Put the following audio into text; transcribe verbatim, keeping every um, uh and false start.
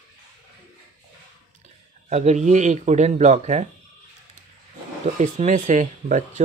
अगर ये एक वुडन ब्लॉक है तो इसमें से बच्चों।